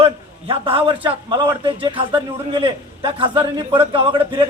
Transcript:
पण ह्या 10 वर्षात मला वाटतं जे खासदार निवडून गेले त्या खासदारांनी परत गावाकडे फिरे.